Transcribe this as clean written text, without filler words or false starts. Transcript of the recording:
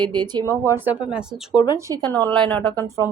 দিয়েছি। ইমো হোয়াটসঅ্যাপে মেসেজ করবেন, সেখানে online order confirm.